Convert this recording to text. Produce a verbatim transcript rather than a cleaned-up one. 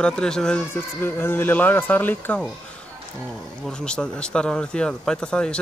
Atriði sem við hefðum, þurft, við hefðum viljað laga þar líka og, og voru svona starfandi í því að bæta það í.